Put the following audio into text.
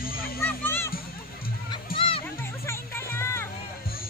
Dapat usain.